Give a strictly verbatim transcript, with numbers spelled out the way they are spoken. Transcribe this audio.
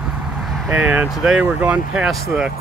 And today we're going past the